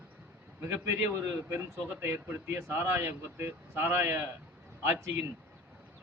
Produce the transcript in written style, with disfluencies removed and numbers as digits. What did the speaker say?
மிகப்பெரிய ஒரு பெரும் சோகத்தை ஏற்படுத்திய சாராய விபத்து, சாராய ஆட்சியின்.